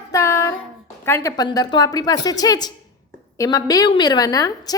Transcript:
17, કારણ કે 15 તો આપણી પાસે છે જ, એમાં બે ઉમેરવાના છે.